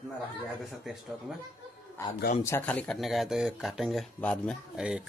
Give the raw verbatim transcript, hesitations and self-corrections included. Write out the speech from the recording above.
इतना रह गया है देख सकते हैं स्टॉक में। आ गमछा खाली काटने का है तो काटेंगे बाद में। एक।